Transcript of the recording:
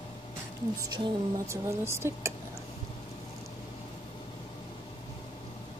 Let's try the mozzarella stick.